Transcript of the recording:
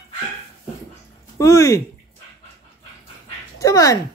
Uy! Chaman!